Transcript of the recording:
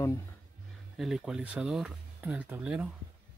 El ecualizador en el tablero.